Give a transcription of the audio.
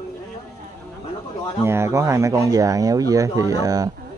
Nhà có hai mẹ con già nghe quý vị ơi, thì.